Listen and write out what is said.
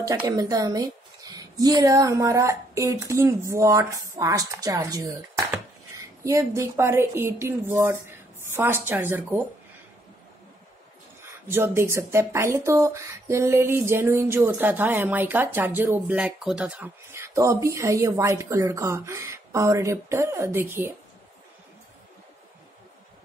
क्या क्या मिलता है हमें। ये रहा हमारा 18 watt fast charger. ये देख पा रहे 18 watt fast charger को जो आप देख सकते हैं। पहले तो जनरली जेन्युइन जो होता था MI का चार्जर वो ब्लैक होता था, तो अभी है ये वाइट कलर का पावर एडेप्टर। देखिए।